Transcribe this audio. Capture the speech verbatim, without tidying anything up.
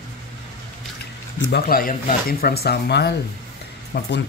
Diba client natin from Samal? Magpunta.